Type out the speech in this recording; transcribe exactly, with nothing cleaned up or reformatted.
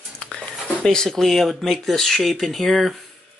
Basically, I would make this shape in here.